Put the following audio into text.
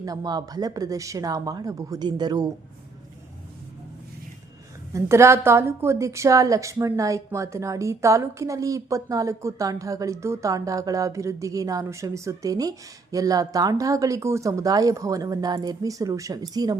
ನಮ್ಮ ಬಲ ಪ್ರದರ್ಶನ ಮಾಡಬಹುದೆಂದರು. ನಂತರ ತಾಲೂಕು ಅಧ್ಯಕ್ಷ ಲಕ್ಷ್ಮಣ್ ನಾಯ್ಕ್ ಮಾತನಾಡಿ, ತಾಲೂಕಿನಲ್ಲಿ 24 ತಾಂಡಾಗಳಿದ್ದು ತಾಂಡಾಗಳ ಅಭಿವೃದ್ಧಿಗೆ ನಾನು ಶ್ರಮಿಸುತ್ತೇನೆ. ಎಲ್ಲ ತಾಂಡಾಗಳಿಗೂ ಸಮುದಾಯ ಭವನವನ್ನು ನಿರ್ಮಿಸಲು ಶ್ರಮಿಸಿ ನಮ್ಮ.